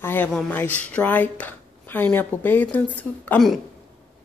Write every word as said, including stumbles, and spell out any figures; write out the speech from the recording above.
I have on my stripe pineapple bathing suit. I mean,